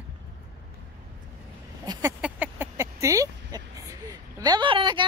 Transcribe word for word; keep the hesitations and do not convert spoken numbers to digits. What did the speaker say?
Ti? Beba.